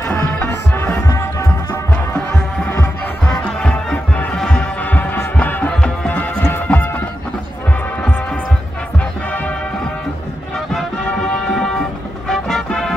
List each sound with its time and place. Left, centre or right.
1.0 s music: left
3.3 s music: centre
4.8 s music: left
6.5 s music: left
12.3 s music: centre